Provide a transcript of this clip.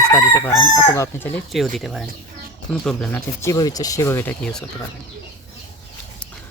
বস্তা দিতে পারেন, অথবা আপনি চাইলে ট্রেও দিতে পারেন, কোনো প্রবলেম না। আপনি যেভাবে ইচ্ছা সেভাবে এটাকে ইউজ করতে পারবেন।